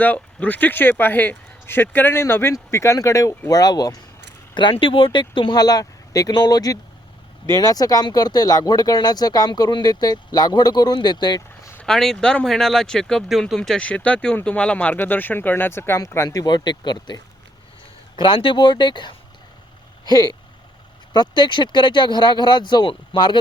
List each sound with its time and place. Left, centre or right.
0.0 s speech: centre; by 4.0 s left
4.5 s speech: left
5.5 s speech: left
11.8 s speech: centre; by 16.0 s left
16.0 s speech: left
16.4 s speech: left
18.2 s speech: left
20.1 s speech: left
21.1 s speech: left